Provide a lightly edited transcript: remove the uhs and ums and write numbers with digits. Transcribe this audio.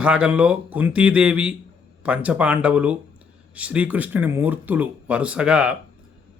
భాగంలో కుంతీదేవి, పంచపాండవులు, శ్రీకృష్ణుని మూర్తులు వరుసగా.